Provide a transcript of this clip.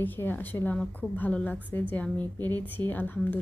দেখে আসলে আমার খুব ভালো লাগছে যে আমি পেরেছি, আলহামদুলিল্লাহ।